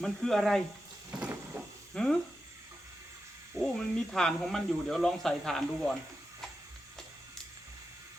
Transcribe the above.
มันคืออะไร ฮึ โอ้ มันมีถ่านของมันอยู่ เดี๋ยวลองใส่ถ่านดูก่อน